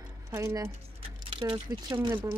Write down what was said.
Fajne. Teraz wyciągnę, bo